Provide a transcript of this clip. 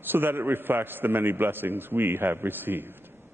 so that it reflects the many blessings we have received.